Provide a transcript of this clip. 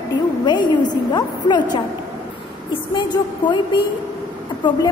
Way using a flow chart. इसमें जो कोई भी प्रॉब्लम।